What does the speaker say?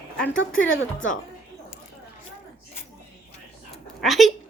안 터트려졌죠? 아이.